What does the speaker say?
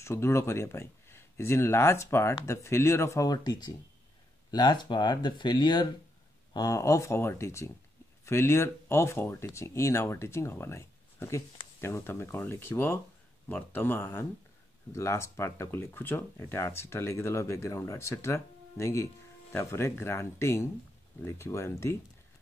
ସୁଦୃଢ଼ କରିବା ପାଇଁ, is in large part the failure of our teaching, large part the failure of our teaching, failure of our teaching, in our teaching ହେବ ନାହିଁ। Okay, ତେଣୁ ତମେ କ'ଣ ଲେଖିବ ବର୍ତ୍ତମାନ? ଲାଷ୍ଟ ପାର୍ଟଟାକୁ ଲେଖୁଛ, ଏଟା ଆଟସେଟ୍ରା ଲେଖିଦେଲ, ବ୍ୟାକଗ୍ରାଉଣ୍ଡ ଆଟସେଟ୍ରା ନାଇଁକି? ତାପରେ ଗ୍ରାଣ୍ଟିଂ ଲେଖିବ ଏମିତି।